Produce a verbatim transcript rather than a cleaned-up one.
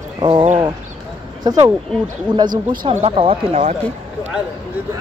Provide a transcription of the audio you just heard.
Oh. Sasa u, u, unazungusha mpaka wapi na wapi?